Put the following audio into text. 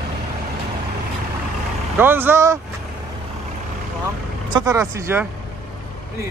Gonzo! Co teraz idzie?